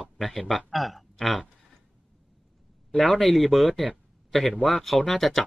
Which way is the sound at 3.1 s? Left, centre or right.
Centre.